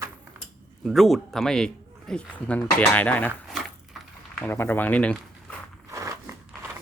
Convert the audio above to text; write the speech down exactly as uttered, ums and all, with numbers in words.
รูดทำให้ นั่นเสียหายได้นะ ต้องระมัดระวังนิดนึง